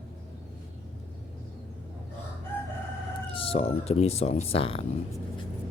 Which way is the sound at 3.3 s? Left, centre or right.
Left.